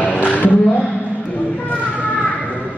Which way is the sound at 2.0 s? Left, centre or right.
Left.